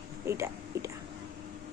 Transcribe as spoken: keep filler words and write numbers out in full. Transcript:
ଏଇଟା ଏଇଟା।